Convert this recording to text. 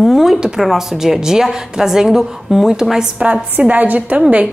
Muito para o nosso dia a dia, trazendo muito mais praticidade também.